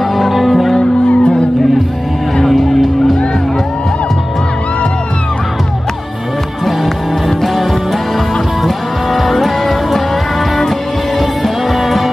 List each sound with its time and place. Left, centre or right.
0.1 s music: centre
0.7 s music: left
2.4 s music: centre
6.6 s music: centre
8.6 s music: centre
11.1 s music: centre